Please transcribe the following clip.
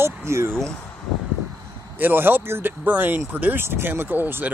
It'll help your brain produce the chemicals that